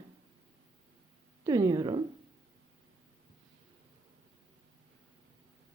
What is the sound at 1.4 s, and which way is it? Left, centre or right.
Speech, centre.